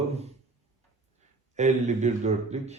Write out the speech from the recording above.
51 dörtlük.